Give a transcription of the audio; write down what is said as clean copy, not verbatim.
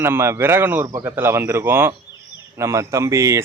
நம்ம விரகனூர் பக்கத்தில் வந்திருக்கோம். நம்ம தம்பி